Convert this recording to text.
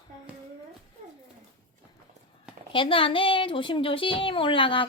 계단을 조심조심 올라가고.